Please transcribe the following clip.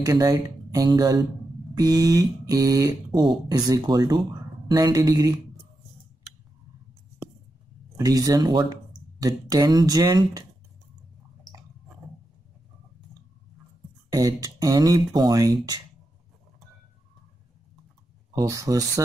Can write angle PAO is equal to 90 degree. Reason what? The tangent at any point of a